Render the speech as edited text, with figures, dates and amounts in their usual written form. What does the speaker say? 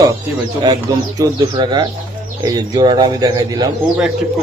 জি ভাই, 1400। একদম 1400 টাকা। এই যে জোড়াটা আমি দেখাই দিলাম। খুব অ্যাক্টিভ।